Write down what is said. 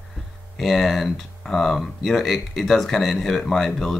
And, you know, it does kind of inhibit my ability.